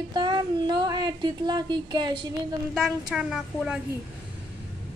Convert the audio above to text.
Kita no edit lagi guys, ini tentang canaku lagi.